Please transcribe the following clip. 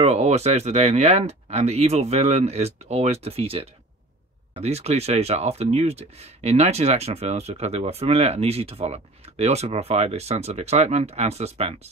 Hero always saves the day in the end, and the evil villain is always defeated. Now, these cliches are often used in 90s action films because they were familiar and easy to follow. They also provide a sense of excitement and suspense.